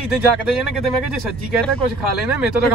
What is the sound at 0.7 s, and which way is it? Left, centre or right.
Speech, centre.